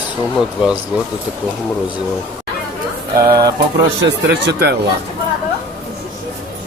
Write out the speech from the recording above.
Сума 2 злоти такого морозива. Poproszę stracciatella.